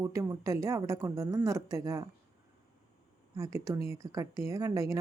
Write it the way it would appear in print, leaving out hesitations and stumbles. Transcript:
കൂട്ടിമുട്ടൽ അവിടെ കൊണ്ടുവന്ന് നിർത്തുക. ബാക്കി തുണിയൊക്കെ കട്ട് ചെയ്യുക. കണ്ടോ, ഇങ്ങനെ.